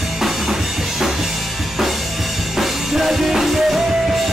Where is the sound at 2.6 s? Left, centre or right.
Centre.